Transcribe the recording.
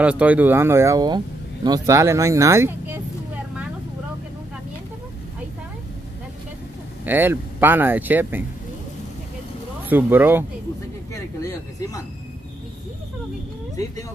Lo estoy dudando ya vos. No sale, no hay nadie. Que su hermano, su bro, que nunca miente, pues. Ahí sabe. Dale un beso, Chepe. El pana de Chepe. Sí, dice que su bro. Su bro. ¿Usted qué quiere que le diga que sí, mano? Y sí, eso es lo que quiero. Sí, tengo.